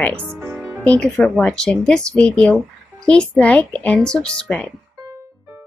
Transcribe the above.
Rice. Thank you for watching this video. Please like and subscribe.